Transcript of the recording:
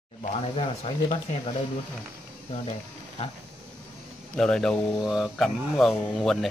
Bỏ này ra và xoáy dây bắt xe vào đây luôn cho đẹp. Hả? Đầu này đầu cắm vào nguồn này.